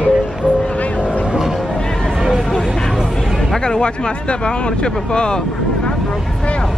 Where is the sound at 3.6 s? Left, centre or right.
Left.